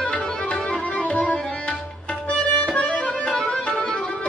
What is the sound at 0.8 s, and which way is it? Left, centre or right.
Tabla, left.